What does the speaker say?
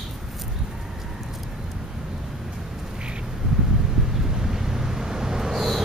(no speech)